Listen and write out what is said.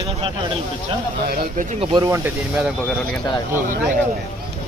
వెడల్పు ఇంకా బరువు ఉంటుంది దీని మీద ఇంకొక 2 గంటలు.